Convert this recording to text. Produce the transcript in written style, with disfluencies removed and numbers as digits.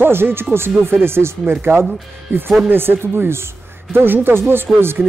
Só a gente conseguiu oferecer isso para o mercado e fornecer tudo isso. Então junta as duas coisas, que